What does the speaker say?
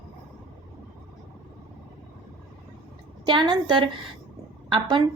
त्यानंतर आपण.